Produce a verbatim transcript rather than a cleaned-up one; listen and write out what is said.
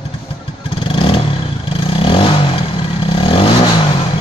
(no speech)